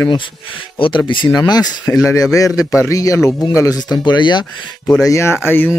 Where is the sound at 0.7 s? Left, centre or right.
Left.